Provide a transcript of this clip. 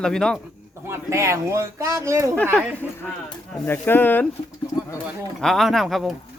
แล้วพี่น้อง หอดแต่หัวกากเลยหาย มันจะเกิน เอาน้ำครับผม